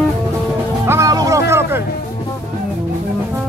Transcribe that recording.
Dame la luz, bro, ¿qué es lo que?